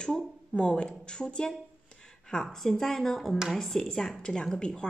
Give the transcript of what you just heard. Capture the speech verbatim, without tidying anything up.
出，末尾出尖。好，现在呢，我们来写一下这两个笔画。